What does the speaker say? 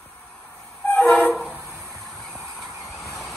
(no speech)